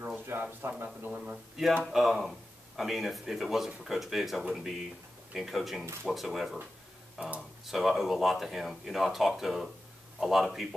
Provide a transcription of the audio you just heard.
Girls' job. Just talk about the dilemma. Yeah, I mean, if it wasn't for Coach Biggs, I wouldn't be in coaching whatsoever. So I owe a lot to him. You know, I talk to a lot of people.